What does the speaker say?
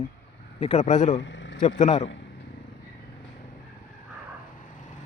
ఇక్కడ ప్రజలు చెప్తున్నారు.